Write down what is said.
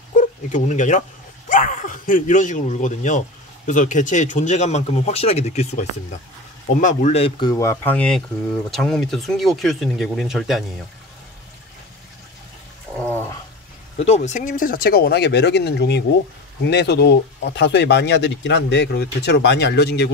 꾸룩 이렇게 우는 게 아니라 이런 식으로 울거든요. 그래서 개체의 존재감만큼은 확실하게 느낄 수가 있습니다. 엄마 몰래 그 방에 그 장모 밑에서 숨기고 키울 수 있는 개구리는 절대 아니에요. 그래도 생김새 자체가 워낙에 매력 있는 종이고 국내에서도 다소의 마니아들이 있긴 한데, 그리고 대체로 많이 알려진 개구리.